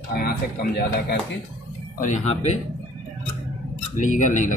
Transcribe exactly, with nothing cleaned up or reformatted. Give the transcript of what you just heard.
और यहाँ से कम ज़्यादा करके, और यहाँ पे लीगल नहीं लग।